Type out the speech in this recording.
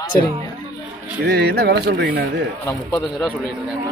சரிங்க. இது என்ன விலை சொல்றீங்கண்ணா? இது நான் 35 ரூபா சொல்லிட்டு இருக்கேன்.